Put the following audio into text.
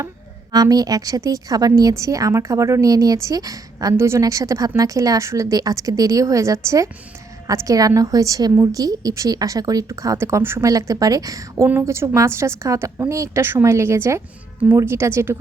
আমি একসাথেই খাবার নিয়েছি, আমার খাবারও নিয়ে নিয়েছি, কারণ দুজন একসাথে ভাত না খেলে আসলে আজকে দেরিও হয়ে যাচ্ছে। আজকে রান্না হয়েছে মুরগি। ইপসি আশা করি একটু খাওয়াতে কম সময় লাগতে পারে, অন্য কিছু মাছ টাছ খাওয়াতে অনেকটা সময় লেগে যায়। মুরগিটা যেটুকু।